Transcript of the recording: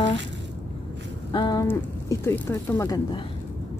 Ito maganda.